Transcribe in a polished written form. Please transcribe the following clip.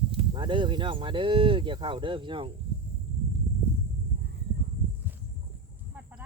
มาเด้อพี่น้อง มาเด้อ เกี่ยวข้าวเด้อพี่น้อง